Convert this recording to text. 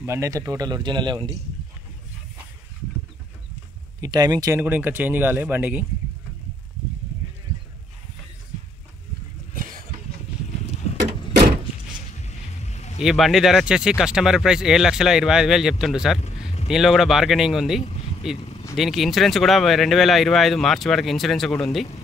బండి అయితే టోటల్ ఒరిజినలే ఉంది. ఈ టైమింగ్ చైన్ కూడా ఇంకా చేంజ్ కాలే బండికి. ఈ బండి ధర వచ్చేసి కస్టమర్ ప్రైస్ 7,25,000 చెప్తుండు సార్. దీనిలో కూడా బార్గెనింగ్ ఉంది. దీనికి ఇన్సూరెన్స్ కూడా 2025 మార్చి వరకు ఇన్సూరెన్స్ కూడా ఉంది.